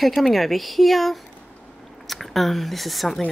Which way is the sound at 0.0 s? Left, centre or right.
Centre.